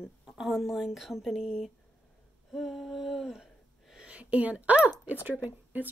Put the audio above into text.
Online company. And it's dripping. It's